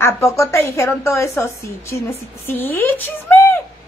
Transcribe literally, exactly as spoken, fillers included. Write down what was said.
¿A poco te dijeron todo eso? Sí, chisme, sí, sí, chisme.